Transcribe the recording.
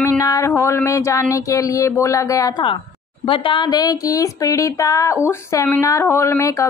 Seminar hall में जाने के लिए बोला गया था। बता दें कि पीड़िता उस सेमिनार हॉल में।